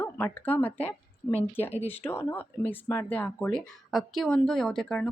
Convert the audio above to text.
ಮಟ್ಕ ಮತ್ತು ಮೆಂತ್ಯ ಇದಿಷ್ಟು ಮಿಕ್ಸ್ ಮಾಡದೆ ಹಾಕ್ಕೊಳ್ಳಿ. ಅಕ್ಕಿ ಒಂದು ಯಾವುದೇ ಕಾರಣಕ್ಕೂ.